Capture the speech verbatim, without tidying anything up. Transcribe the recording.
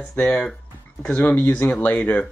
That's there because we're gonna be using it later.